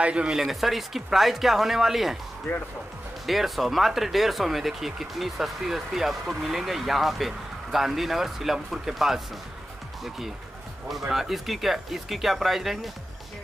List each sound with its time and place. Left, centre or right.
0.0 s speech: centre
0.4 s speech: centre
3.3 s speech: centre